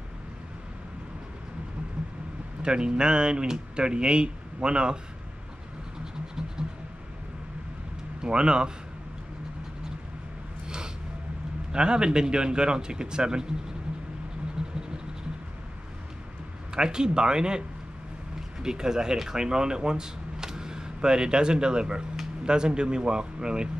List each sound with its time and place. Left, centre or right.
2.6 s speech: right
8.2 s speech: right
11.7 s speech: right
14.6 s a sound: right
16.7 s speech: centre